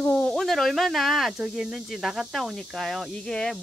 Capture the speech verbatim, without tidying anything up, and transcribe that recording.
그리고 오늘 얼마나 저기 했는지 나갔다 오니까요. 이게.